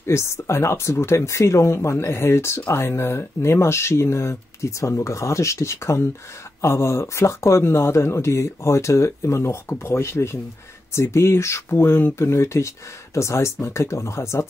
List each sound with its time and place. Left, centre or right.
0.0 s speech: left